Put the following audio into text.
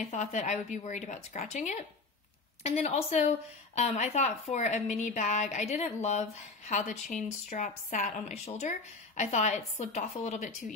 I thought that I would be worried about scratching it. And then also, I thought for a mini bag, I didn't love how the chain strap sat on my shoulder. I thought it slipped off a little bit too